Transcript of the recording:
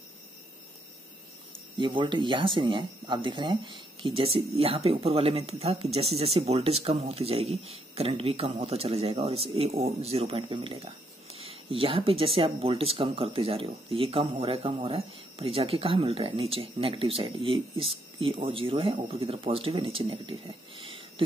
ये वोल्टेज यहाँ से नहीं आए, आप देख रहे हैं कि जैसे यहाँ पे ऊपर वाले में था कि जैसे जैसे वोल्टेज कम होती जाएगी करंट भी कम होता चला जाएगा और इस AO 0 point पे मिलेगा। यहाँ पे जैसे आप वोल्टेज कम करते जा रहे हो तो ये कम हो रहा है, कम हो रहा है, पर ये जाके कहाँ मिल रहा है, नीचे नेगेटिव साइड। ये O 0 है, ऊपर की तरफ पॉजिटिव है, नीचे नेगेटिव है। तो।